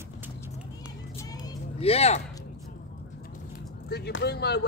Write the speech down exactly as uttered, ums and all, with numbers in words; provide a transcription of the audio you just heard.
Yeah. Could you bring my